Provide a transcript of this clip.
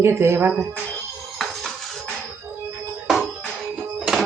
घेतले हे बघा.